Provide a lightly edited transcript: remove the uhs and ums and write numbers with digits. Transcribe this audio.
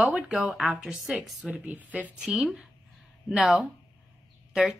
What would go after 6? Would it be 15? No. 13.